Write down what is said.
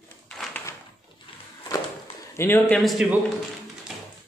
In your chemistry book,